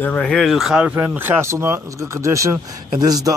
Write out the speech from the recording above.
Then right here, the cotter pin, the castle nut is good condition, and this is the